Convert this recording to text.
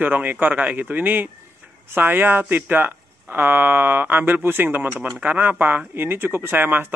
Dorong ekor kayak gitu. Ini saya tidak ambil pusing teman-teman. Karena apa? Ini cukup saya master.